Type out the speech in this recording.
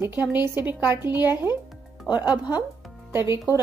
देखिए हमने इसे भी काट लिया है और अब हम तवे को।